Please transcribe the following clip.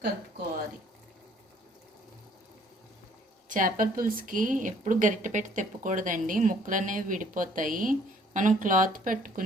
కలుపుకోవాలి. చేపల పులుసుకి ఎప్పుడు గరిటె పెట్టి తిప్పకూడదండి, ముక్కలు అనేవి విడిపోతాయి. మనం క్లాత్ పెట్టుకుని.